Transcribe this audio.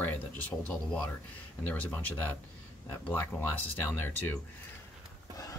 That just holds all the water. And there was a bunch of that black molasses down there too.